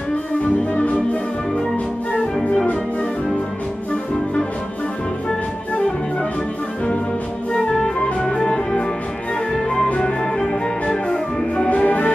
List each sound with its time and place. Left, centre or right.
0.7 s music: left
2.5 s music: left
7.5 s music: left
9.9 s music: left
11.7 s music: left